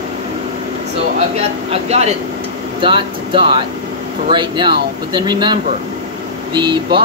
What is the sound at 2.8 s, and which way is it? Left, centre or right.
Speech, right.